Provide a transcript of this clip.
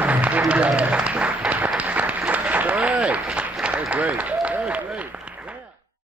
Thank you guys. All right. That was great. That was great. Yeah.